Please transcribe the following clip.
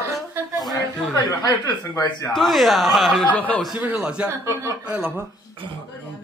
还有这层关系啊？对呀，说和我媳妇是老乡。哎，老婆。